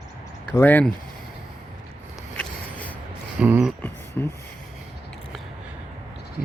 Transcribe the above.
Клен.